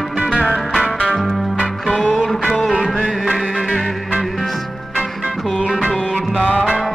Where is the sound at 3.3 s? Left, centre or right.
Centre.